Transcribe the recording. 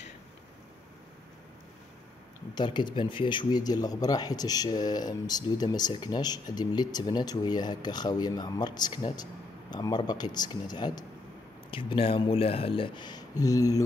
الدار كتبان فيها شوية ديال الغبرة حيتاش مسدودة ما ساكناش. هادي ملي تبنات وهي هكا خاوية، ما عمر تسكنات، ما عمر باقي تسكنات عاد. كيف بناها مولاها.